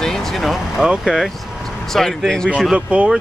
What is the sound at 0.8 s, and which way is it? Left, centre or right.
Speech, centre.